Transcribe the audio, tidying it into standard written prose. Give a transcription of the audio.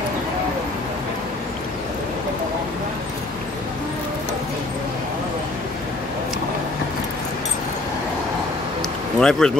When I first